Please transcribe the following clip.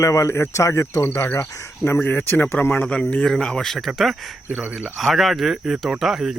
Level ಹೆಚ್ಚಾಗಿತ್ತು ಅಂದಾಗ ನಮಗೆ ಹೆಚ್ಚಿನ ಪ್ರಮಾಣದ ನೀರಿನ ಅವಶ್ಯಕತೆ ಇರೋದಿಲ್ಲ. ಹಾಗಾಗಿ ಈ ತೋಟ ಹೀಗೆ.